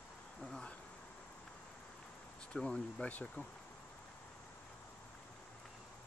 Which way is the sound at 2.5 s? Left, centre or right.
Left.